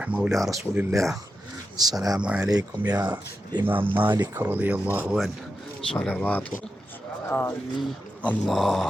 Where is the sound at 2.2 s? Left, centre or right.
Centre.